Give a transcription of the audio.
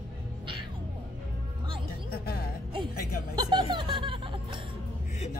Ow! My finger. I got myself.